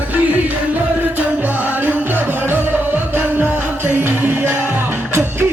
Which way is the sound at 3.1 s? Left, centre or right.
Right.